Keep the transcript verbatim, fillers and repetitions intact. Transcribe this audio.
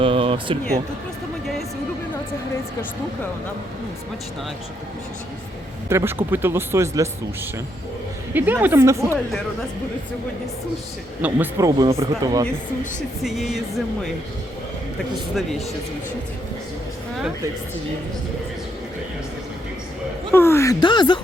В Сільпо. Ні, тут просто моя є улюблена ця грецька штука, вона, ну, смачна, якщо ти хочеш їсти. Треба ж купити лосось для суші. Ідемо там на фуд. Спойлер, у нас будуть сьогодні суші. Ну, ми спробуємо приготувати. Останні суші цієї зими. Так зловіще звучить в контексті війни. Ой, да.